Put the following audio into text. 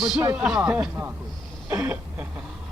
Хоть 5 раз, нахуй.